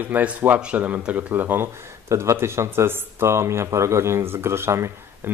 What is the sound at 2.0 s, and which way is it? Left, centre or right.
A man's voice, right.